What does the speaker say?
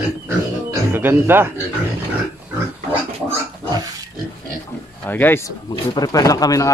Gaganda. Okay guys, magpe-prepare lang kami ng